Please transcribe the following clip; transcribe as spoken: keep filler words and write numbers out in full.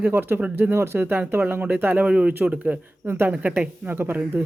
കുറച്ച് ഫ്രിഡ്ജിൽ നിന്ന് കുറച്ച് തണുത്ത വെള്ളം കൊണ്ട് തല വഴി ഒഴിച്ചു കൊടുക്കുക, തണുക്കട്ടെ എന്നൊക്കെ പറയുന്നത്.